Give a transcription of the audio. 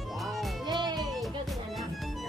Yay! Ikaw din, anak.